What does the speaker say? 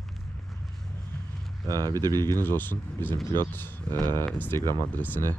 Bir de bilginiz olsun. Bizim pilot Instagram adresini.